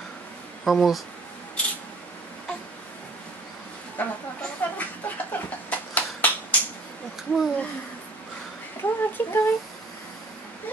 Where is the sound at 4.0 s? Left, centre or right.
Left.